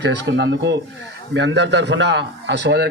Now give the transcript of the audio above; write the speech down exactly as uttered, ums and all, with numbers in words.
చేసుకున్నందుకు మీ అందరి తరఫున ఆ సోదరి.